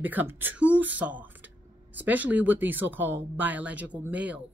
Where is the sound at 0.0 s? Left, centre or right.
Centre.